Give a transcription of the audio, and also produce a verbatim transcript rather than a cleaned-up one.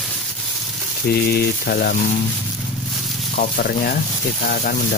Di dalam kopernya kita akan mendapatkan.